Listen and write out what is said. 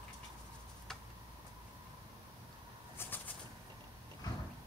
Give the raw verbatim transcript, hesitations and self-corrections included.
(no speech)